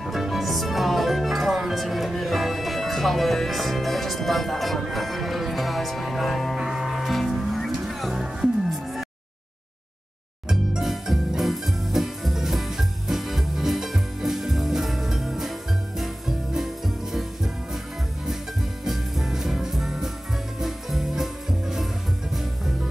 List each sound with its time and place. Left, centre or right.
0.0 s music: centre
10.5 s music: centre
18.9 s music: centre